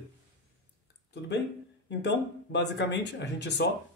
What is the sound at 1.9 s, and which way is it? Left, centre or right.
Speech, left.